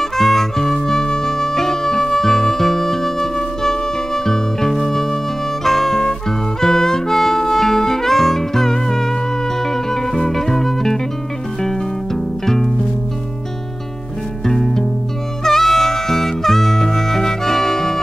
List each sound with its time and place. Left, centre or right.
0.0 s music: centre
6.6 s harmonica: centre
9.6 s music: centre
14.4 s music: centre